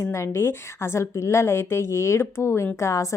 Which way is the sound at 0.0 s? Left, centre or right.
Left.